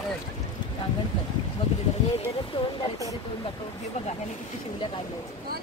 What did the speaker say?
कांगणकर बघ रे जरा. अरे, तोंड दाखव. हे बघा, ह्याने किती शिवल्या काढल्या.